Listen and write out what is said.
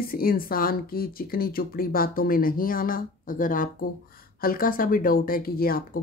इस इंसान की चिकनी चुपड़ी बातों में नहीं आना। अगर आपको हल्का सा भी डाउट है कि ये आपको